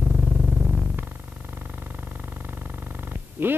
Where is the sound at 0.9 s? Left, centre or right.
Right.